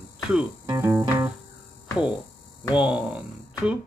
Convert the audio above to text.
2, 4, 1, 2.